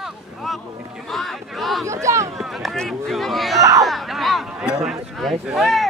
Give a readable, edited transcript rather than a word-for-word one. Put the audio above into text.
You're down. Right?